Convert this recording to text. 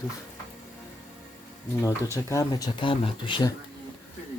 No to czekamy, czekamy, a tu się.